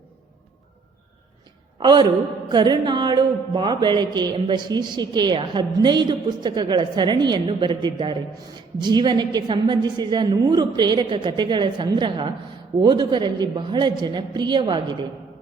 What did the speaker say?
ಅವರು ಕರುಣಾಳು ಬಾ ಬೆಳಕೆ ಎಂಬ ಶೀರ್ಷಿಕೆಯ 15 ಪುಸ್ತಕಗಳ ಸರಣಿಯನ್ನು ಬರೆದಿದ್ದಾರೆ. ಜೀವನಕ್ಕೆ ಸಂಬಂಧಿಸಿದ 100 ಪ್ರೇರಕ ಕಥೆಗಳ ಸಂಗ್ರಹ ಓದುಗರಲ್ಲಿ ಬಹಳ ಜನಪ್ರಿಯವಾಗಿದೆ.